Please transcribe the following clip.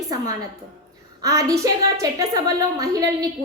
సమానత్వం. ఆ దిశగా చట్టసభల్లో మహిళల్ని.